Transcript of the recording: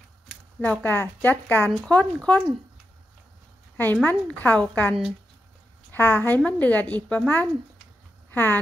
แล้วก็จัดการคนๆ ให้มันเข้ากัน ถ้าให้มันเดือดอีกประมาณ 5